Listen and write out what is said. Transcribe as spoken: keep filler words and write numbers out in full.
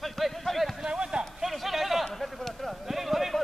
Javi, de vuelta. Solo, solo, solo. Bajate por atrás.